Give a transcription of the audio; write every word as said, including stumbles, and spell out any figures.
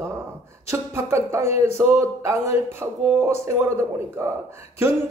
척박한 땅에서 땅을 파고 생활하다 보니까 견디.